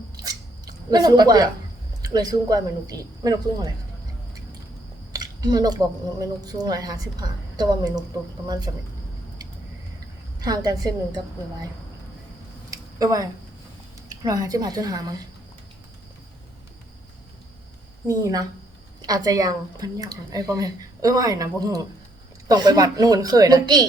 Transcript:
เอื้อยสูงกว่า เอื้อยสูงกว่าแม่นกอีก แม่นกสูงเท่าไหร่ แม่นกบอกแม่นกสูง 155 แต่ว่าแม่นกตกประมาณส่ำนี้ ห่างกันเซนหนึ่งกับเอื้อยหวาย เอื้อยหวาย 155.5 มั้ง นี่นะ อาจจะยัง ปัญญาอ่อน เอ้ย บ่แม่น เอื้อยหวายนะ บ่ฮู้ ต้องไปวัดนู่นเคยนะ เมื่อกี้